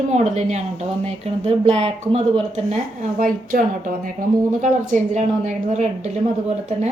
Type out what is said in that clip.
Model തന്നെയാണ് കേട്ടോ വന്നേക്കുന്നത്. ബ്ലാക്കും അതുപോലെ തന്നെ വൈറ്റും ആണ് കേട്ടോ വന്നേക്കുന്നത്. മൂന്ന് കളർ ചേഞ്ചിലാണ് വന്നേക്കുന്നത്. റെഡിലും അതുപോലെ തന്നെ.